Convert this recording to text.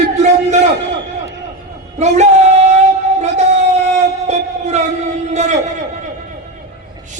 Dhurandhar, Praudha Pratap Purandar.